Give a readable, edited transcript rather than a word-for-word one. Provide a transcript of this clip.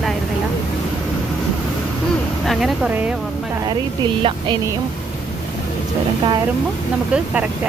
ഉണ്ടായിരുന്നില്ല. അങ്ങനെ കുറേ ഓർമ്മ കയറിയിട്ടില്ല. ഇനിയും ചുരം കയറുമ്പോൾ നമുക്ക് കറക്റ്റായി.